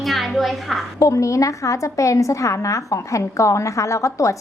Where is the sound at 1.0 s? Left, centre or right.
Left.